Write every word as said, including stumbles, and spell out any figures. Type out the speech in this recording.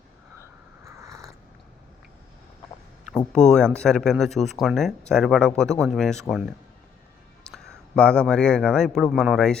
ఉప్పు ఎంత సరిపోయిందో చూసుకోండి, సరిపడకపోతే కొంచెం వేసుకోండి. బాగా మరిగాయి కదా, ఇప్పుడు మనం రైస్.